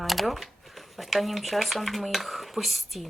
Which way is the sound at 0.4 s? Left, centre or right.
Centre.